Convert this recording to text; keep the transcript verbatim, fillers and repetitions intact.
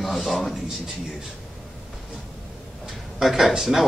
Mobile and easy to use. Okay, so now